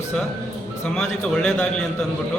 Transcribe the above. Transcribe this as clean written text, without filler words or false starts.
ಸಹ ಸಮಾಜಕ್ಕೆ ಒಳ್ಳೆಯದಾಗಲಿ ಅಂತ ಅಂದ್ಬಿಟ್ಟು.